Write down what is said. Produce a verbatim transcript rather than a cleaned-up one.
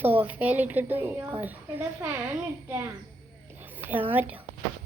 സോഫയിലിട്ടിട്ട് fan ഇട്ടാ. ഫാനോ?